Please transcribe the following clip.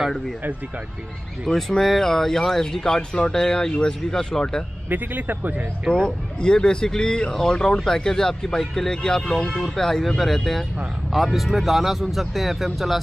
Card भी है। SD card भी है। तो इसमें यहाँ SD card slot है या USB का स्लॉट है, बेसिकली सब कुछ है। तो ये basically all round package है आपकी बाइक के लिए कि आप लॉन्ग टूर पे हाईवे पे रहते हैं, आप इसमें गाना सुन सकते हैं, FM चला।